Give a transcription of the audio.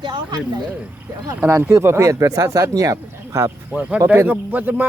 ขึ้นเลย อันนั้นคือประเภทแบบสัตว์เงียบครับ โอ้ย พันธุ์ใดก็บ่จะมา